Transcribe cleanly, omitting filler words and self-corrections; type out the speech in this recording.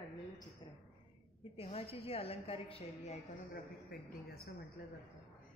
काढलेलं चित्र आहे. ही तेव्हाची जी अलंकारिक शैली, आयकॉनोग्राफिक पेंटिंग असं म्हटलं जातं.